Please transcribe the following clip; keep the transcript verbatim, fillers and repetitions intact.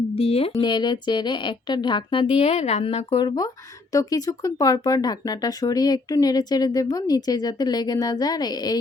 দিয়ে নেড়ে চেড়ে একটা ঢাকনা দিয়ে রান্না করব। তো কিছুক্ষণ পর পর ঢাকনাটা সরিয়ে একটু নেড়ে চেড়ে দেবো, নিচে যাতে লেগে না যায়। আর এই।